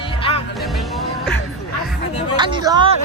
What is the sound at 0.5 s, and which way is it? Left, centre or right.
Music, centre.